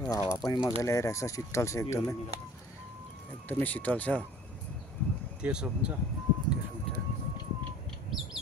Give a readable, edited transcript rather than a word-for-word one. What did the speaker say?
हावा पनि मजाले आइरहेको छ, शीतल छ, एकदमै एकदमै शीतल छ। तेर्सो हुन्छ। तेर्सो हुन्छ।